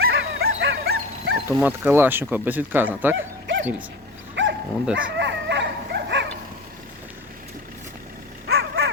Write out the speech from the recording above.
Автомат Калашникова безвідказно, так? Ільза? Молодець.